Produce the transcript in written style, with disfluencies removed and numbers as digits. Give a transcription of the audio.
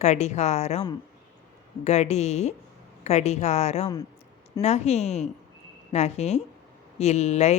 கடிகாரம். கடி கடிகாரம். நஹி நஹி இல்லை.